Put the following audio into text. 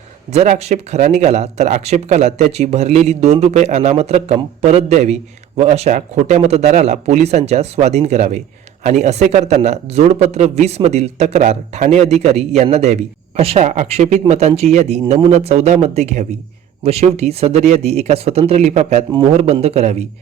जर आक्षेप खरा निघाला तर आक्षेपकाला त्याची भरलेली 2 रुपये अनामत रक्कम परत द्यावी व अशा खोट्या मतदाराला पोलिसांच्या स्वाधीन करावे आणि असे करताना जोडपत्र 20मधील तक्रार ठाणे अधिकारी यांना द्यावी. अशा आक्षेपित मतांची यादी नमुना 14मध्ये घ्यावी व शेवटी सदर यादी एका स्वतंत्र लिफाफ्यात मोहरबंद करावी.